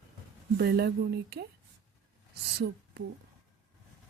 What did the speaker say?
ಬೆಳಗುಣಿಕೆ ಸೊಪ್ಪು.